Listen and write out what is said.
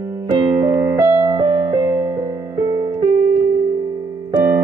(no speech)